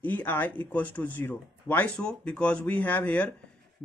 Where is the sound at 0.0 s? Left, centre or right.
Left.